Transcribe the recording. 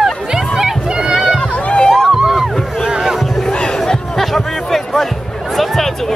Cover your face, buddy. Sometimes it works.